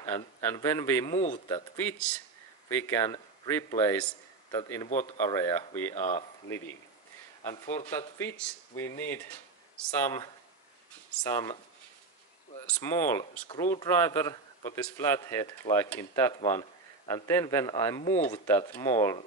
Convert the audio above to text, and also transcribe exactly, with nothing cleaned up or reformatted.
And, and when we move that switch, we can replace that in what area we are living. And for that switch we need some, some small screwdriver, but this flathead like in that one. And then when I move that more.